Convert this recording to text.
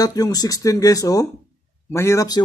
At yung 16 guys, oh. Mahirap si